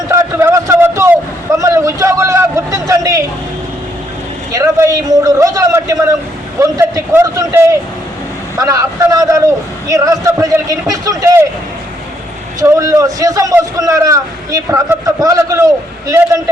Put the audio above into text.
Contract వ్యవస్థ వద్దు, మమ్మల్ని ఉద్యోగులుగా గుర్తించండి. 23 రోజుల మట్టి మనం గొంతెత్తి కోరుతుంటే, మన అర్థనాదాలు ఈ రాష్ట్ర ప్రజలకు వినిపిస్తుంటే చెవుల్లో సీసం పోసుకున్నారా ఈ ప్రభుత్వ పాలకులు? లేదంటే